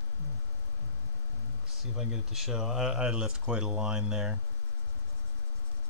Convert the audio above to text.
Let's see if I can get it to show. I left quite a line there.